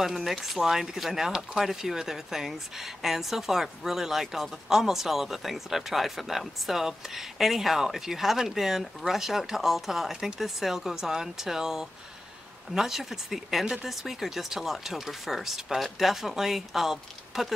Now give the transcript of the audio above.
On the NYX line because I now have quite a few of their things, and so far I've really liked almost all of the things that I've tried from them. So anyhow, if you haven't been, rush out to Ulta. I think this sale goes on till, I'm not sure if it's the end of this week or just till October 1st, but definitely I'll put